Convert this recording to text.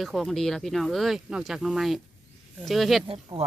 อของดีแล้วพี่น้องเอ้ย นอกจากหน่อไม้ เจอเห็ด เห็ดปวก